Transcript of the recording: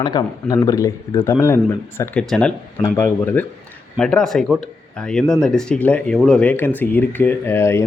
வணக்கம் நண்பர்களே, இது தமிழ் நண்பன் சர்க்கட் சேனல். இப்போ நம்ம பார்க்க போகிறது மெட்ராஸ் ஹைகோர்ட் எந்தெந்த டிஸ்ட்ரிக்டில் எவ்வளோ வேக்கன்சி இருக்குது,